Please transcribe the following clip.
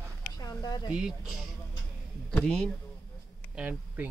शानदार है। Peach, green and pink.